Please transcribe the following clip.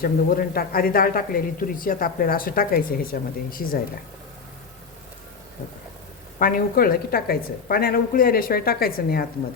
त्याच्यामध्ये वरण टाक, आधी डाळ टाकलेली तुरीची, आता आपल्याला असं टाकायचं ह्याच्यामध्ये शिजायला. पाणी उकळलं की टाकायचं, पाण्याला उकळी आल्याशिवाय टाकायचं नाही आतमध्ये.